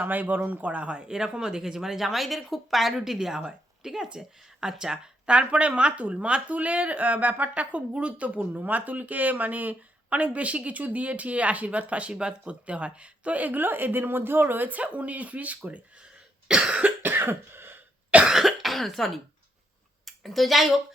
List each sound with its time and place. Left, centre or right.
0.0 s a woman's voice: right; by 4.7 s centre
5.2 s speech: right
14.7 s speech: right
16.5 s cough: right
17.0 s cough: right
18.1 s speech: right
18.4 s cough: centre
20.1 s speech: centre